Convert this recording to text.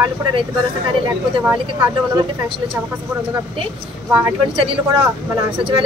వాళ్ళు కూడా రైతు భరోసా కానీ లేకపోతే వాళ్ళకి కార్డులో ఉన్న వారికి పెన్షన్ వచ్చే అవకాశం కూడా ఉంది. కాబట్టి అటువంటి చర్యలు కూడా మన సచివాలయ.